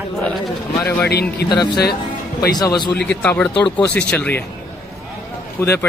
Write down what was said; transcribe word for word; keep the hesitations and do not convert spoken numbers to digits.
हमारे वार्डीन की तरफ से पैसा वसूली की ताबड़तोड़ कोशिश चल रही है। खुदे।